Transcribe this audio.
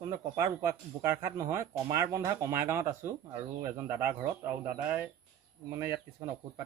মানে প্ৰপাৰ বোকাখাত নহয়, কমাৰবন্ধা কমাৰ গাঁৱত আছোঁ আৰু এজন দাদাৰ ঘৰত। আৰু দাদাই মানে ইয়াত কিছুমান ঔষধ পাতি।